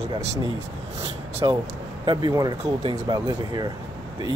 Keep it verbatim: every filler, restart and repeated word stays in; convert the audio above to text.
Got to sneeze. So that'd be one of the cool things about living here. The